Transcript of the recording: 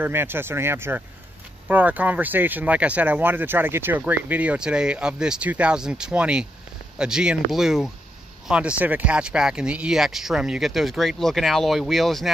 In Manchester, New Hampshire. For our conversation, like I said, I wanted to try to get you a great video today of this 2020 Aegean Blue Honda Civic hatchback in the EX trim. You get those great looking alloy wheels now.